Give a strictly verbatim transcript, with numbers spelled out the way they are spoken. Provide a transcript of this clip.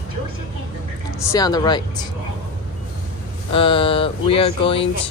See on the right. Uh, we are going to.